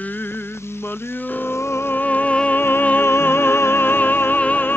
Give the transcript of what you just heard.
Malian.